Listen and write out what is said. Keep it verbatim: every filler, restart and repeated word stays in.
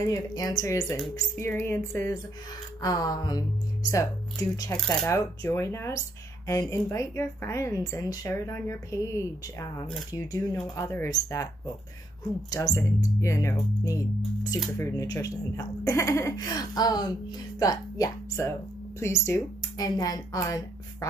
Of answers and experiences. Um, so do check that out. Join us and invite your friends and share it on your page. Um, if you do know others that, well, who doesn't, you know, need superfood nutrition and health. um, but yeah, so please do. And then on Friday,